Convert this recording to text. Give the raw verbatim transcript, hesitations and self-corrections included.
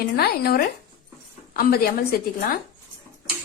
வேணும்னா இன்னொரு ஐம்பது எம்எல் சேர்த்திக்கலாம்.